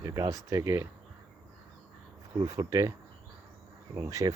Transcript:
গাছ থেকে ফুল ফোটে এবং সে।